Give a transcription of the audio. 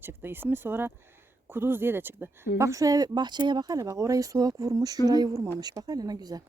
Çıktı ismi. Sonra Kuduz diye de çıktı. Bak şu ev, bahçeye bak hele bak. Orayı soğuk vurmuş, şurayı vurmamış. Bak hele ne güzel.